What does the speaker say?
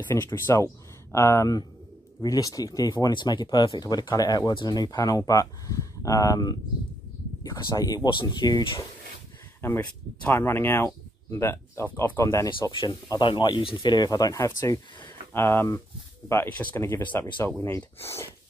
Finished result. Realistically, if I wanted to make it perfect, I would have cut it outwards in a new panel, but like I say, it wasn't huge, and with time running out, that I've gone down this option. I don't like using filler if I don't have to, but it's just going to give us that result we need.